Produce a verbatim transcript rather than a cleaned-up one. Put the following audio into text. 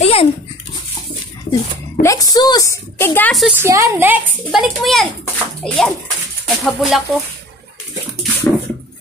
Ayan. Lexus! Pegasus yan, Lex! Ibalik mo yan! Ayan. Naghabol ako.